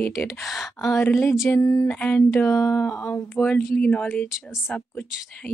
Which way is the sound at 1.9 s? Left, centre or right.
Left.